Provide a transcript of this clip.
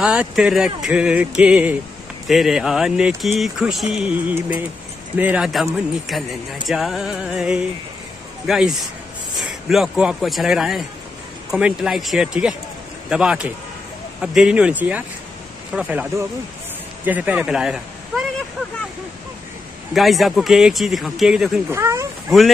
हाथ रख के तेरे आने की खुशी में मेरा दम निकल न जाए। गाइस ब्लॉग को आपको अच्छा लग रहा है comment like share, ठीक है, दबा के। अब देरी नहीं होनी चाहिए यार, थोड़ा फैला दो अब, जैसे पहले फैलाया था। गाइस आपको एक चीज दिखाऊं, केक देखो इनको भूलने।